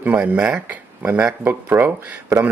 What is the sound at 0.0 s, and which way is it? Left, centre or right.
Speech, centre.